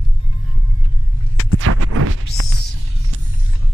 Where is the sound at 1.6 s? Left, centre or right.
Right.